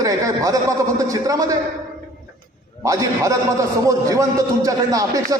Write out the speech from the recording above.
आहे काय? भारत माता फक्त चित्रामध्ये? माझी भारत माता समोर जिवंत तुमच्याकडनं अपेक्षा.